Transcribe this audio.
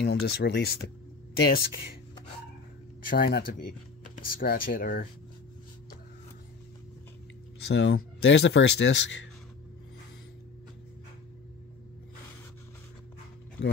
We'll just release the disc. Trying not to be scratch it or... So there's the first disc. Go